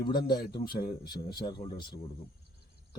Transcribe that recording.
ഡിവിഡന്റായിട്ടും share ഹോൾഡേഴ്സിന് കൊടുക്കും.